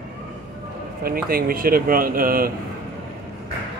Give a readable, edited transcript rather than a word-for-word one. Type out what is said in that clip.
Funny thing, we should have brought.